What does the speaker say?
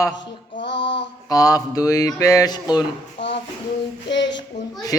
শিকা। কাফ দুই পেশ কুন। কাফ দুই পেশ কুন।